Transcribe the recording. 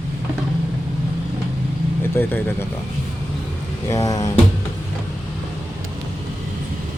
Ito, ito, ito, ito, ito. Yan.